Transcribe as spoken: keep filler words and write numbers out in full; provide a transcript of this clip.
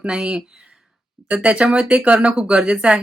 नाही. तर त्याच्यामुळे ते करणं खूप गरजेचं आहे.